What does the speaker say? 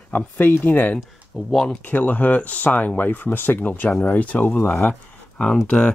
I'm feeding in a 1 kilohertz sine wave from a signal generator over there, and